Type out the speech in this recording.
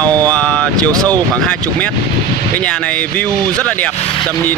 Chiều sâu khoảng 20 mét. Cái nhà này view rất là đẹp, tầm nhìn.